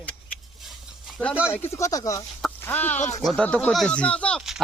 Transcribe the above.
কিছু কথা কও। কথা তো কইতেছি।